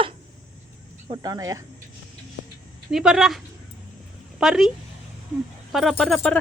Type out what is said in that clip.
போட்டானையா. நீ பர்றா பர்ரி, பர்றா பர்றா பர்றா.